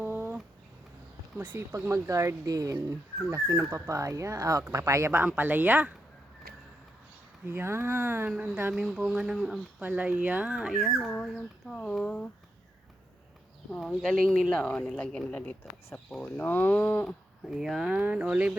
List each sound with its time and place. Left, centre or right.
0.0 s a sound: right
1.4 s speech: right
1.7 s speech: right
5.4 s speech: right
7.4 s speech: right
8.7 s speech: centre
9.8 s speech: centre
10.8 s speech: centre
13.7 s speech: centre
16.0 s speech: centre
16.4 s speech: left
17.4 s speech: centre